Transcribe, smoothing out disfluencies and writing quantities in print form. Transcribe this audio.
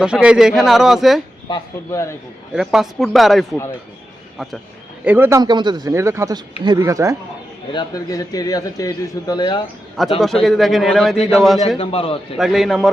দর্শক, এই যে এখানে আরো আছে। 5 foot by 2.5 foot. এটা 5 ফুট বা 2.5 ফুট। 2.5 ফুট। আচ্ছা, এগুলোর দাম কেমন চাইতেছেন? এটা তো খাঁচা, হেভি খাঁচা, হ্যাঁ? এটা আপনার কি টেরি আছে, টেরি শুদ্ধ লইয়া। আচ্ছা দর্শক, এই যে দেখেন, এর মধ্যেই দেওয়া আছে। একদম 12,000 টাকা। লাগলে এই নাম্বার।